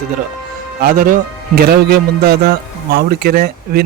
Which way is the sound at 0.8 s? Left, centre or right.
Right.